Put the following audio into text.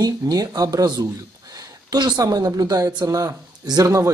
Не образуют. То же самое наблюдается на зерновых.